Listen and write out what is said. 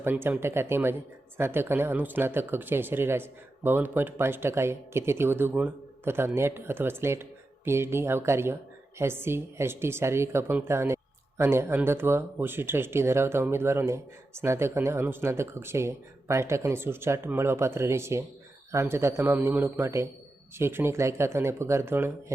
55% તેમજ સ્નાતક અને અનુસ્નાતક કક્ષાએ સરેરાશ 52.5% કે તેથી વધુ ગુણ તથા નેટ અથવા સ્લેટ, પીએચડી આવકાર્ય. એસસી, એસટી, શારીરિક અપંગતા અને અંધત્વ, ઓછી દ્રષ્ટિ ધરાવતા ઉમેદવારોને સ્નાતક અને અનુસ્નાતક કક્ષાએ 5%ની છૂટછાટ મળવાપાત્ર રહેશે. આમ છતાં તમામ નિમણૂક માટે શૈક્ષણિક લાયકાત અને પગાર ધોરણ.